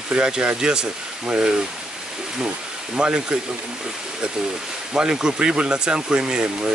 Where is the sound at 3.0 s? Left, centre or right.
Right.